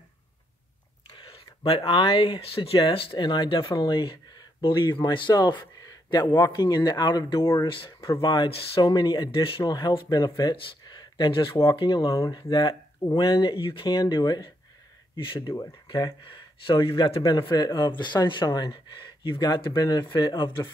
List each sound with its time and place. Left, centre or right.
1.1 s speech: left
5.3 s speech: left
6.4 s speech: left
7.6 s speech: left
8.2 s speech: left
10.5 s speech: left
11.7 s speech: left
15.1 s speech: left
15.9 s speech: left
17.5 s speech: left
20.2 s speech: left